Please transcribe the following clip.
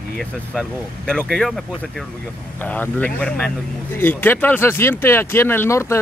Y eso es algo de lo que yo me puedo sentir orgulloso. Tengo hermanos músicos. ¿Y qué tal se siente aquí en el norte?